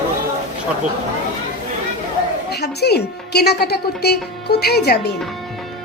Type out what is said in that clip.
সর্বক্ষণ। ভাবছেন কেনাকাটা করতে কোথায় যাবেন?